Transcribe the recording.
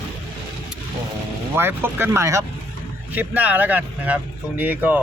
โอ้โหไว้พบกันใหม่ครับ คลิปหน้าแล้วกันนะครับช่วงนี้ก็